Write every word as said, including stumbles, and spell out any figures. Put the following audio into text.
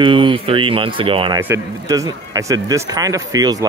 Two, three months ago, and I said, doesn't I said this kind of feels like.